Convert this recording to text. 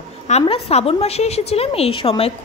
আমরা শ্রাবণ মাসে এসেছিলাম, এই সময়।